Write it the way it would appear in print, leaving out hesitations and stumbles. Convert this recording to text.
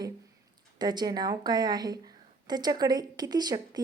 त्याचे नाव काय आहे? त्याच्याकडे किती शक्ती?